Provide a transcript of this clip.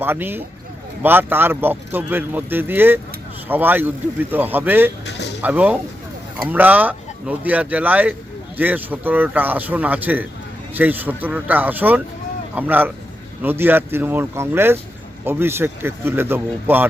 বাণী বা তার বক্তব্যের মধ্যে দিয়ে সবাই উজ্জীবিত হবে এবং আমরা নদিয়া জেলায় যে 17টা আসন আছে, সেই 17টা আসন আমরা নদিয়া তৃণমূল কংগ্রেস অভিষেককে তুলে দেবো উপহার।